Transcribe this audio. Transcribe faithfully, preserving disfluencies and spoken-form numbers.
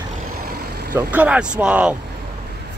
So come on, Swall!